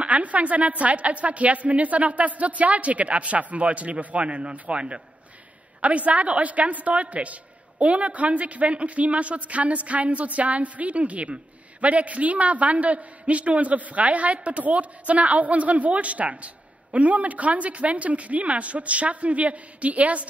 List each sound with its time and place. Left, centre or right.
0.0 s a man's voice: right